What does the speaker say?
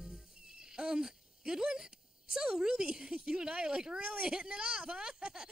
Good one? So, Ruby, you and I are like really hitting it off, huh?